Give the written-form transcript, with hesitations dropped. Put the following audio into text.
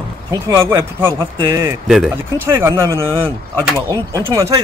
정품하고 애프터하고 봤을 때 네네. 아주 큰 차이가 안 나면은 아주 막 엄청난 차이가.